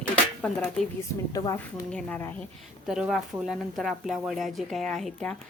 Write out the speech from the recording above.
एक 15 ते 20 मिनटं वाफवून घेणार आहे. तर वाफवल्यानंतर आपल्या वड्या जे काय आहे त्या.